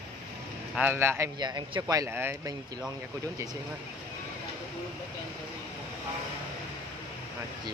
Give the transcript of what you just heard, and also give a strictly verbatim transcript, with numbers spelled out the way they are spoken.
À, là em giờ em sẽ quay lại bên chị Loan nha cô chú anh chị xem ha. À, chị.